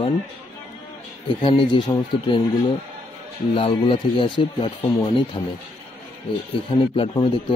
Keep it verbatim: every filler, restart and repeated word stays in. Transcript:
One. এখানে যে সমস্ত ট্রেনগুলো লালগোলা থেকে আসে প্ল্যাটফর্ম ওয়ানেই থামে। এখানে প্ল্যাটফর্মে দেখতে।